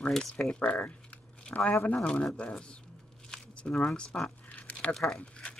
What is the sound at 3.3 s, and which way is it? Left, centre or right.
Squish, centre.